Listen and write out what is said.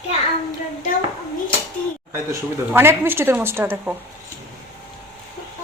খাইতে সুবিধা হবে। অনেক মিষ্টি তরমুজটা দেখো।